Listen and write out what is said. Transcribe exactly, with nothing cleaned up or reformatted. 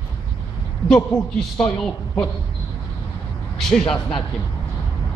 Dopóki stoją pod krzyża znakiem.